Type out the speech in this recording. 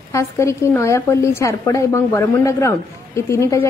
ଖାସ କରିକି ନୟାପଲ୍ଲୀ, ଝାରପଡ଼ା ଏବଂ ବରମୁଣ୍ଡା ଗ୍ରାଉଣ୍ଡ, ଏ ତିନିଟା।